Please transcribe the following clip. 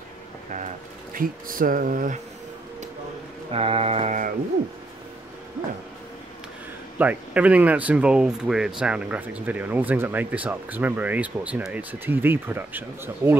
Pizza. Ooh, yeah. Like everything that's involved with sound and graphics and video and all the things that make this up. Because remember, in esports, you know, it's a TV production, so all